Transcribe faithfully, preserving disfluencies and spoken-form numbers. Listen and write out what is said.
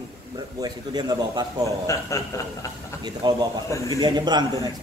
Ber- Bues itu dia nggak bawa paspor. Gitu. Gitu kalau bawa paspor mungkin dia nyebrang tuh naik.